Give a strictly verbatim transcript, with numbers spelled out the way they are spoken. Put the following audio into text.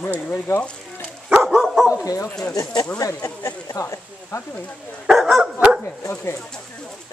Mary, you ready to go? Okay, okay, okay. We're ready. Talk. Talk to me. Okay, okay.